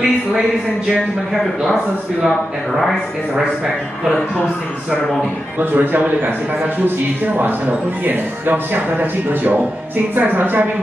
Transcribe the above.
Please, ladies and gentlemen, have your glasses filled up and rise as a respect for the toasting ceremony. 我们主人家为了感谢大家出席今天晚上的婚宴，要向大家敬个酒，请在场的嘉宾。